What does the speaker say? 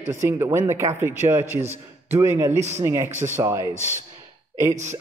To think that when the Catholic Church is doing a listening exercise, it's